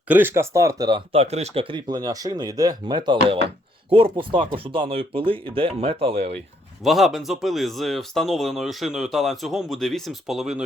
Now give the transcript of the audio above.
Кришка стартера та кришка кріплення шини йде металева. Корпус також у даної пили йде металевий. Вага бензопили з встановленою шиною та ланцюгом буде 8,5.